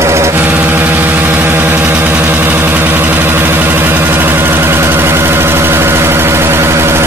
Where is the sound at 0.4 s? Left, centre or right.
Right.